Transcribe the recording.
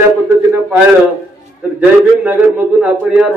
पद्धतीने पाहिलं तर जय भीम नगर मधून आपण या.